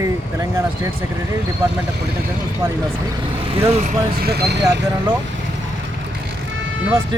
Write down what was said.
Telangana State Secretary, Department of Political Science, Osmania University. ఈరోజు Osmania university committee ఆధ్వర్యంలో university.